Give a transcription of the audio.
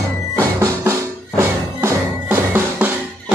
(no speech)